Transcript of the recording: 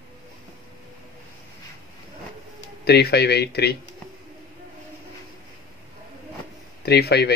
3583, 35.